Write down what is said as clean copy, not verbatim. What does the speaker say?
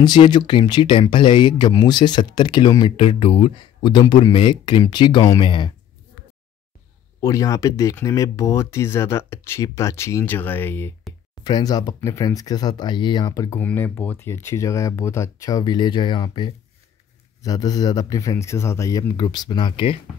ये जो क्रिमची टेम्पल है ये जम्मू से 70 किलोमीटर दूर उधमपुर में क्रिमची गांव में है और यहाँ पे देखने में बहुत ही ज़्यादा अच्छी प्राचीन जगह है ये। फ्रेंड्स, आप अपने फ्रेंड्स के साथ आइए यहाँ पर घूमने, बहुत ही अच्छी जगह है, बहुत अच्छा विलेज है यहाँ पे। ज़्यादा से ज़्यादा अपने फ्रेंड्स के साथ आइए अपने ग्रुप्स बना के।